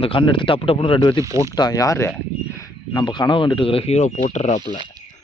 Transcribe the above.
அந்த கண் எடுத்து டப்பு டப்புன்னு ரெண்டு பேர்த்தையும் போட்டான். யார்? நம்ம கனவு கண்டுட்டு இருக்கிற ஹீரோ போட்டுறாப்புல.